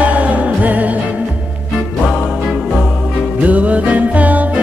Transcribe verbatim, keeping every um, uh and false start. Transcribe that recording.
Velvet, bluer than velvet.